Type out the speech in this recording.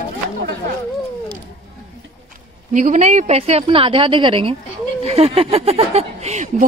निको बनाइए पैसे अपन आधे आधे करेंगे।